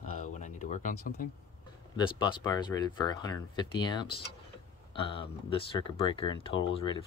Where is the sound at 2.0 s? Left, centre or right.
Centre.